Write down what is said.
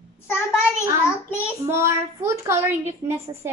Somebody help, please. More food coloring if necessary.